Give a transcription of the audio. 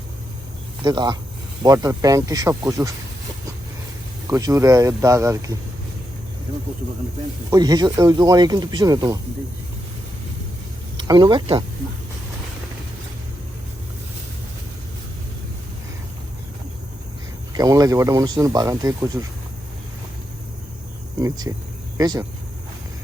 দেখ, বরটার প্যান্টে সব কচুর কচুর দাগ আর কি। ওই হেসে ওই তোমার এই কিন্তু পিছনে তোমার। আমি নেবো একটা। কেমন লাগছে বটটা? মনে হচ্ছে যেন বাগান থেকে কচুর নিচ্ছে, পেয়েছো?